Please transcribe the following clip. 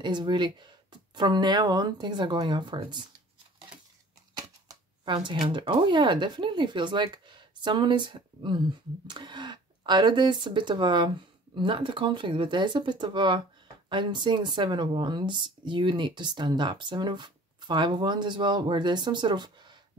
Is really, from now on, things are going upwards. Bounty Hunter. Oh yeah, definitely feels like someone is... Either there's a bit of a, not the conflict, but there's a bit of a, I'm seeing Seven of Wands, you need to stand up. Seven of Five of Wands as well, where there's some sort of